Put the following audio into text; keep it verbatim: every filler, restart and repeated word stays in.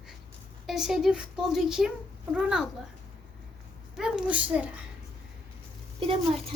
En sevdiğim futbolcu kim? Ronaldo. Ve Muslera. Bir de Mertens.